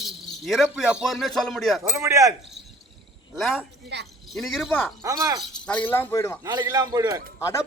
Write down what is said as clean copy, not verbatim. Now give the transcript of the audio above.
இறப்பு எப்போதுமே சொல்ல முடியாது. சொல்ல முடியாது. இல்ல, இன்னைக்கு இருப்பான். ஆமா. நாளைக்கு இல்லாம போயிடுவான். நாளைக்கு இல்லாம போயிடுவார். அட.